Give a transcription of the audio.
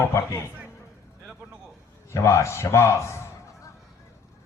Patil. शबास शबास.